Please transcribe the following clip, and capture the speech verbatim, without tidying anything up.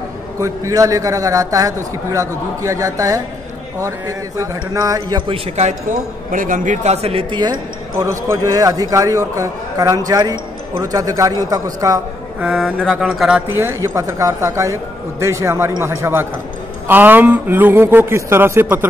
कोई पीड़ा लेकर अगर आता है तो उसकी पीड़ा को दूर किया जाता है और एक कोई घटना या कोई शिकायत को बड़े गंभीरता से लेती है और उसको जो है अधिकारी और कर्मचारी और उच्च अधिकारियों तक उसका निराकरण कराती है। ये पत्रकारिता का एक उद्देश्य है हमारी महासभा का। आम लोगों को किस तरह से पत्र।